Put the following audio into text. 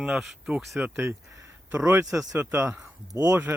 Наш Дух Святий, Тройця Свята, Боже.